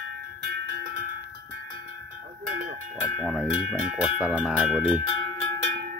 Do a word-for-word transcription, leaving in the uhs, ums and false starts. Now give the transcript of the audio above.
Topona aí, vai encostar lá na água ali.